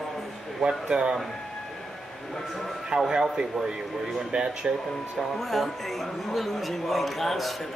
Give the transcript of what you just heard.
How healthy were you? Were you in bad shape in Stalag 4? Well, we were losing weight constantly.